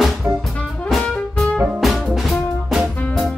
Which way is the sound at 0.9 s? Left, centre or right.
Centre.